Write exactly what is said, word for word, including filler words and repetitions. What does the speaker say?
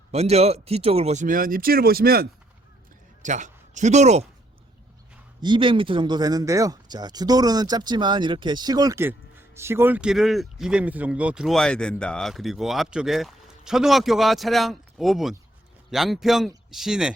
먼저 뒤쪽을 보시면, 입지를 보시면, 자, 주도로 이백 미터 정도 되는데요. 자, 주도로는 짧지만 이렇게 시골길, 시골길을 이백 미터 정도 들어와야 된다. 그리고 앞쪽에 초등학교가 차량 오 분, 양평 시내.